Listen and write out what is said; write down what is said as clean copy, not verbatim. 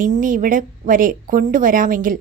നിന്നെ ഇവിടെ വരെ കൊണ്ടുവരാമെങ്കിൽ.